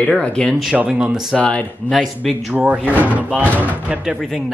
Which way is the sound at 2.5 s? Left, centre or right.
Right.